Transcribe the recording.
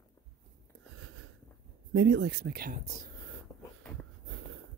Maybe it likes my cats.